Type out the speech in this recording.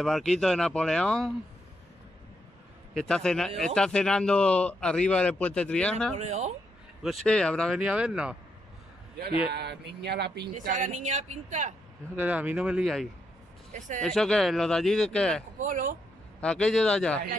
El barquito de Napoleón, que está cenando arriba del puente Triana. ¿Napoleón? Pues sí, habrá venido a vernos. La niña la pinta. Esa la niña la pinta. A mí no me líais. ¿Eso qué es? ¿Lo de allí de qué es? Marco Polo. Aquello de allá.